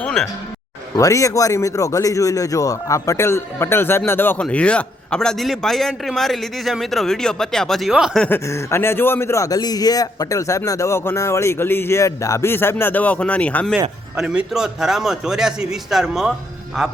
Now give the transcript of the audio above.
ને વરી એક વારી મિત્રો ગલી જોઈ લેજો. આ પટેલ પટેલ સાહેબના દવાખાને. હે, આપણા દિલીપભાઈ એન્ટ્રી મારી લીધી છે મિત્રો, વિડીયો પત્યા પછી હો. અને જુઓ મિત્રો, આ ગલી છે પટેલ સાહેબના દવાખાના વાળી ગલી છે, ડાભી સાહેબના દવાખાનાની સામે. અને મિત્રો, થરામાં 84 વિસ્તારમાં.